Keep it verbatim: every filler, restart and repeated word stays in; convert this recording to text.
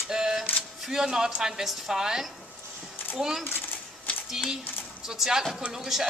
Für Nordrhein-Westfalen, um die sozialökologische